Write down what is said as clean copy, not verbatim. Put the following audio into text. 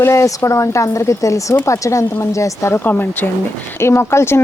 వేసుకోవడం అంటే అందరికీ తెలుసు. పచ్చడి ఎంతమంది చేస్తారో కామెంట్ చేయండి. ఈ మొక్కలు చిన్న.